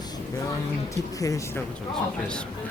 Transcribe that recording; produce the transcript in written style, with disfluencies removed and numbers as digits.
지금 티켓이라고 저기 적혀 있습니다.